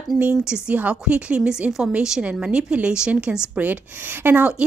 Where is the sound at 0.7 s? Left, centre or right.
Right.